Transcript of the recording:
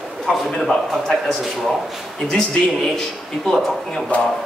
Talk a bit about contact us as well. In this day and age, people are talking about